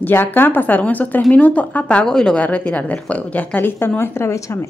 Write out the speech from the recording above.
Ya acá pasaron esos 3 minutos, apago y lo voy a retirar del fuego. Ya está lista nuestra bechamel.